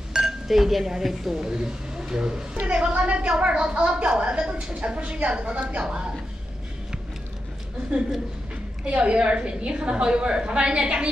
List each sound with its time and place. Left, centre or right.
0.1 s a woman's voice: centre; by 6.0 s right
9.0 s a woman's voice: right